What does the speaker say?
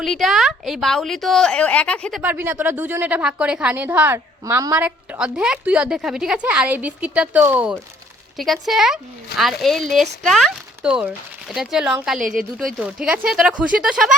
বাউলিটা, এই বাউলি তো একা খেতে পারবি না, তোরা দুজন এটা ভাগ করে খা। নে ধর, মাম্মার এক অর্ধেক, তুই অর্ধেক খাবি, ঠিক আছে? আর এই বিস্কিটটা তোর, ঠিক আছে? আর এই লেজটা তোর, এটা হচ্ছে লঙ্কা লেজ, এই দুটোই তোর, ঠিক আছে? তোরা খুশি তো সবাই?